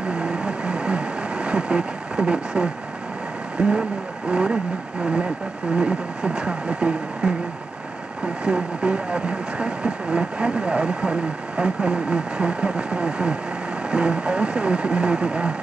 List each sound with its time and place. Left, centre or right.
0.1 s vehicle: right
3.5 s speech: centre
8.5 s speech: centre